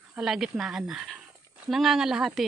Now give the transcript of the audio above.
Kalagitnaan na. Nangangalahati.